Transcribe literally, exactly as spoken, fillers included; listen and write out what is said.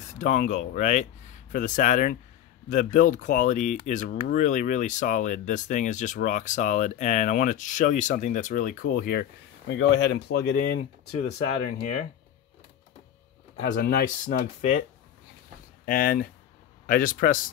Dongle, right, for the Saturn. The build quality is really, really solid. This thing is just rock solid, and I want to show you something that's really cool here. I'm gonna go ahead and plug it in to the Saturn here. It has a nice snug fit, and I just press